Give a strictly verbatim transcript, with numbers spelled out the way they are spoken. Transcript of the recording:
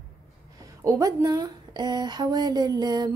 وبدنا حوالي.